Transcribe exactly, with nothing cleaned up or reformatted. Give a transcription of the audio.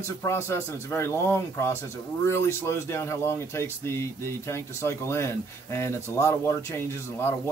Process, and it's a very long process. It really slows down how long it takes the, the tank to cycle in, and it's a lot of water changes and a lot of water.